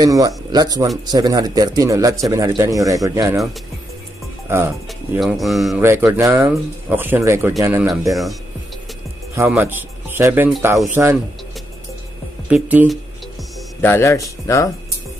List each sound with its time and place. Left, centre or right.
0.0 s a man's voice: centre
4.5 s a man's voice: centre
9.3 s a man's voice: centre
12.4 s speech: centre
13.7 s speech: centre